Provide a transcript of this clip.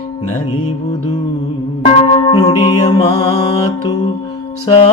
ನಲಿವುದು ನುಡಿಯ ಮಾತು.